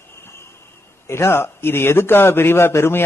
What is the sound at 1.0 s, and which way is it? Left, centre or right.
A man's voice, left.